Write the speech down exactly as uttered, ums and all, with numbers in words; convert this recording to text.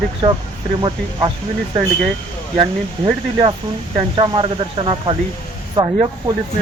अधीक्षक श्रीमती अश्विनी सेंडगे यांनी भेट दिली असून त्यांच्या मार्गदर्शनाखाली सहाय्यक पोलीस.